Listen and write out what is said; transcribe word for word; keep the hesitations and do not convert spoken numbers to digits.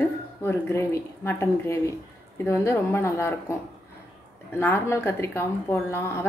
ஒரு gravy, mutton gravy. இது வந்து ரொம்ப நல்லாயிருக்கும். நார்மல் கத்திரிக்காயும் போடலாம்.